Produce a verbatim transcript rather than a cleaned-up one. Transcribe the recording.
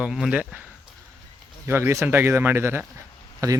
ಮುಂದೆ ಇವಾಗ ರೀಸೆಂಟಾಗಿ ಇದು ಮಾಡಿದ್ದಾರೆ. ಅದು.